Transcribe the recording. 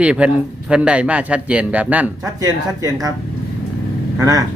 ที่เพิ่นได้มาชัดเจนแบบนั้น ชัดเจนชัดเจนครับ นะ